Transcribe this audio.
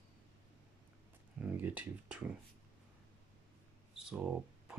Negative 2. So.